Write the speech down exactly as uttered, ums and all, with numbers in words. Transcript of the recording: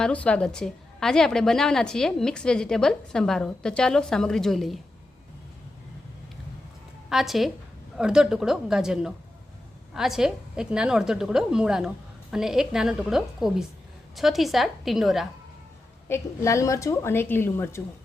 તમારું સ્વાગત છે. આજે આપણે બનાવવાના છીએ મિક્સ વેજીટેબલ સંભારો. તો ચાલો સામગ્રી જોઈ લઈએ. આ છે અડધો ટુકડો ગાજરનો, આ છે એક નાનો અડધો ટુકડો મૂળાનો અને એક નાનો ટુકડો કોબીજ, છથી સાત ટિંડોરા, એક લાલ મરચું અને એક લીલું મરચું.